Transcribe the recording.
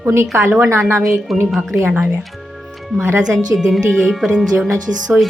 कुणी कालवण आणावे, कुणी भाकरी आणाव्या. महाराजांची दिंडी येईपर्यंत जेवणाची सोय.